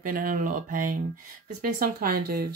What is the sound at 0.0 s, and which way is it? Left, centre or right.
Speech, right.